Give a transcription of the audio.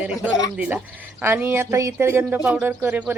करून दिला. आणि आता इथे गंध पावडर करेपर्यंत.